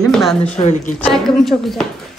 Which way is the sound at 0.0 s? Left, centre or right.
Centre.